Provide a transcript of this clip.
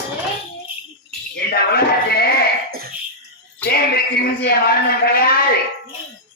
இந்த உலகத்திலே சேம்புக்கு மிஞ்சிய மருந்தும் கிடையாது.